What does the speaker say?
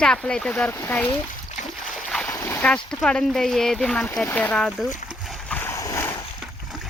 చేపలు అయితే దొరుకుతాయి. కష్టపడింది ఏది మనకైతే రాదు.